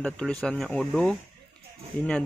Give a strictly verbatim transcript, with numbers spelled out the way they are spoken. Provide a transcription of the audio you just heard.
Ada tulisannya Odo. Ini.